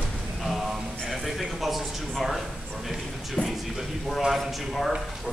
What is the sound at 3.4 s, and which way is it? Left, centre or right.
Speech, left.